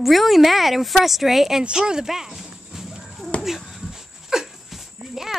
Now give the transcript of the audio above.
Really mad and frustrate and throw the bat. Now.